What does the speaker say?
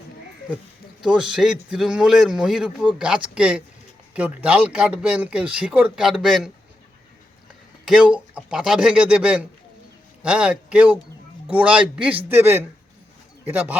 তো সেই তৃণমূলের মহিরূপ গাছকে কেউ ডাল কাটবেন, কেউ শিকড় কাটবেন, কেউ পাতা ভেঙে দেবেন, হ্যাঁ, কেউ গোড়ায় বিষ দেবেন, এটা।